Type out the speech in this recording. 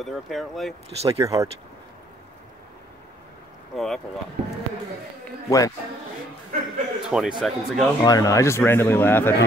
Apparently. Just like your heart. Oh, that's a lot. When? 20 seconds ago. Oh, I don't know. I just randomly laugh at people.